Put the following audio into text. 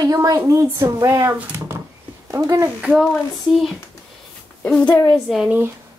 You might need some RAM. I'm going to go and see if there is any.